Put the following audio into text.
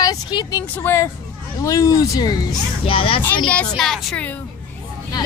He thinks we're losers. Yeah, that's And that's not true.